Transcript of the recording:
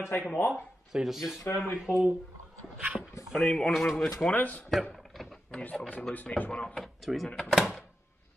Take them off. So you just firmly pull on one of those corners. Yep. And you just obviously loosen each one off. Too easy.